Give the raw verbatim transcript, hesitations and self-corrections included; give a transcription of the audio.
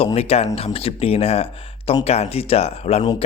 สงค์ในการทำคลิปนี้นะฮะ ต้องการที่จะรันวงการ